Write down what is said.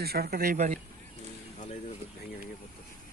সরকার এই বাড়ি। ভালো, ভেঙে ভেঙে পড়তেছে।